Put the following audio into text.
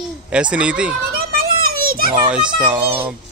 ऐसी नहीं थी भाई साहब।